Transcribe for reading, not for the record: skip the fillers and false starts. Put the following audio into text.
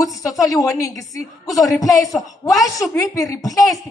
Ukuthi sothola i-warning, kuzo-replacewa. Why should we be replaced?